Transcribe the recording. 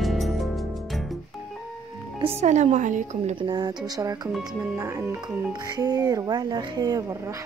السلام عليكم البنات، واش راكم؟ نتمنى انكم بخير وعلى خير والرحمة.